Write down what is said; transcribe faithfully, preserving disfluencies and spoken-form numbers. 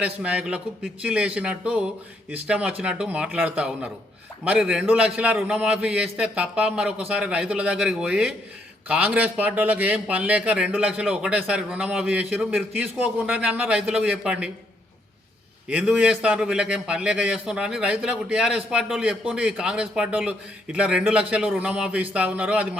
నాయకులకు పిచ్చి లేచినట్టు ఇష్టం వచ్చినట్టు మాట్లాడుతూ ఉన్నారు. మరి రెండు లక్షల రుణమాఫీ చేస్తే తప్ప మరొకసారి రైతుల దగ్గరికి పోయి కాంగ్రెస్ పార్టీ వాళ్ళకి ఏం పని లేక రెండు లక్షలు ఒకటేసారి రుణమాఫీ చేసిర్రు, మీరు తీసుకోకుండా అన్న రైతులకు చెప్పండి. ఎందుకు చేస్తారు, వీళ్ళకేం పని లేక చేస్తున్నారు అని రైతులకు టీఆర్ఎస్ పార్టీ వాళ్ళు చెప్పుండ్రి. కాంగ్రెస్ పార్టీ వాళ్ళు ఇట్లా రెండు లక్షలు రుణమాఫీ ఇస్తూ ఉన్నారు, అది.